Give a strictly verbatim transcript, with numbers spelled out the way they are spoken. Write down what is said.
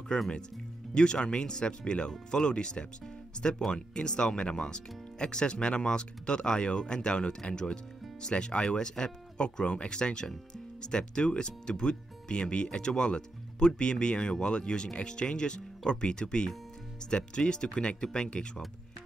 Kermit. Use our main steps below. Follow these steps. Step one. Install MetaMask. Access metamask dot i o and download Android slash iOS app or Chrome extension. Step two is to put B N B at your wallet. Put B N B on your wallet using exchanges or P two P. Step three is to connect to PancakeSwap.